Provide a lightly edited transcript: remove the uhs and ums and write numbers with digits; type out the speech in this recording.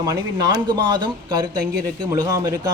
மனைவி 4 மாதம் கருத்தங்கி இருக்கு, முழுகாம இருக்கு.